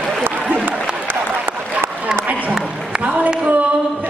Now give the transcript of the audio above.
Nah, aja. Assalamualaikum.